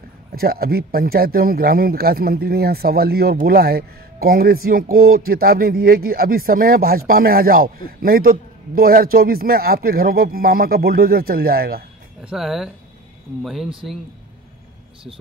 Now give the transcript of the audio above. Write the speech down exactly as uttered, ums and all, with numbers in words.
अच्छा, अभी पंचायत एवं ग्रामीण विकास मंत्री ने यहाँ सवाल ली और बोला है, कांग्रेसियों को चेतावनी दी है कि अभी समय है भाजपा में आ जाओ, नहीं तो दो हज़ार चौबीस में आपके घरों पर मामा का बुलडोजर चल जाएगा। ऐसा है, महेंद्र सिंह।